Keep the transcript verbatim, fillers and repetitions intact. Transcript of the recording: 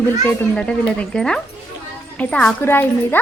అయితే ఉందట వీళ్ళ దగ్గర. అయితే ఆకురాయి మీద.